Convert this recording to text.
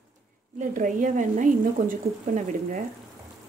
இல்லை ட்ரையாக வேணுன்னா இன்னும் கொஞ்சம் குக் பண்ண விடுங்க.